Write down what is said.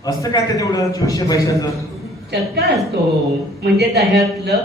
असतं काय ते तेवढं 2400 पैशाचं? चक्का असतो, म्हणजे दह्यातलं.